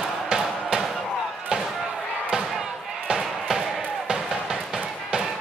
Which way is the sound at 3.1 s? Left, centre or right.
Centre.